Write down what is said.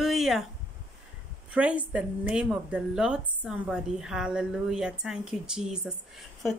Hallelujah. Praise the name of the Lord, somebody. Hallelujah. Thank you, Jesus, for